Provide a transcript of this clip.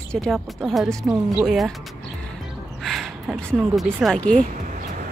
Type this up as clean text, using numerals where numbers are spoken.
Jadi aku tuh harus nunggu ya, harus nunggu bis lagi.